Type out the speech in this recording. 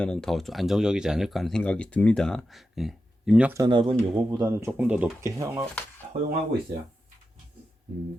더 안정적이지 않을까 하는 생각이 듭니다. 예. 입력 전압은 요거보다는 조금 더 높게 허용하고 있어요.